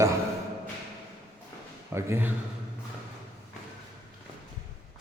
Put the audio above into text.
Okay.